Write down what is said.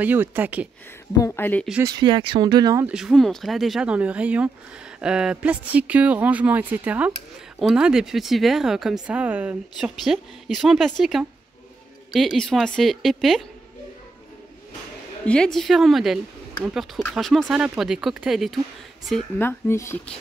Au taquet. Bon, allez, je suis à Action Delande. Je vous montre là déjà dans le rayon plastique, rangement, etc. On a des petits verres comme ça sur pied. Ils sont en plastique, hein. Et ils sont assez épais. Il y a différents modèles. On peut retrouver, franchement, ça là pour des cocktails et tout, c'est magnifique.